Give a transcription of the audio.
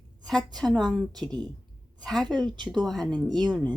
사천왕 길이. 사를 주도하는 이유는?